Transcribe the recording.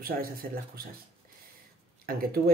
Sabes hacer las cosas. Aunque tú